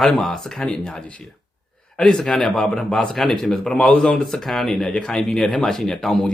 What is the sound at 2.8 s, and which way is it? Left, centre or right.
Speech, left.